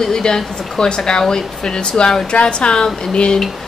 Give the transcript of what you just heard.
Completely done because of course I gotta wait for the 2-hour dry time and then